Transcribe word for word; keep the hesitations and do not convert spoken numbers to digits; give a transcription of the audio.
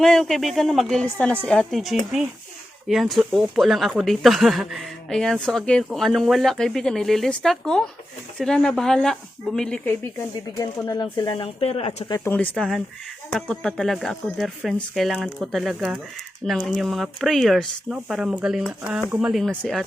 Ngayon, kaibigan, na maglilista na si Ate G B. Ayan, so uupo lang ako dito. Ayan, so again, kung anong wala, kaibigan, ililista ko. Sila na bahala. Bumili, kaibigan, bibigyan ko na lang sila ng pera at saka itong listahan. Takot pa talaga ako, dear friends. Kailangan ko talaga ng inyong mga prayers, no, para magaling, ah, gumaling na si Ate.